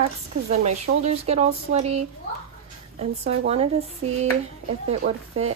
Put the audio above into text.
Because then my shoulders get all sweaty. And so I wanted to see if it would fit.